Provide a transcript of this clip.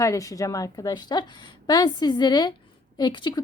Paylaşacağım arkadaşlar. Ben sizlere küçük bir